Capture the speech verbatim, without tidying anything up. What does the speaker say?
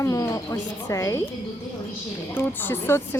Ось цей. Тут шістсот.